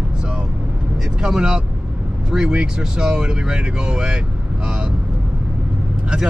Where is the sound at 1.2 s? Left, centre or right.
Centre.